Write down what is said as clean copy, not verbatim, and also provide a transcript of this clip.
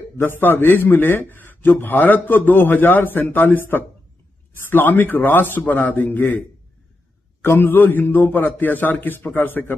दस्तावेज मिले जो भारत को 2047 तक इस्लामिक राष्ट्र बना देंगे। कमजोर हिंदुओं पर अत्याचार किस प्रकार से कर।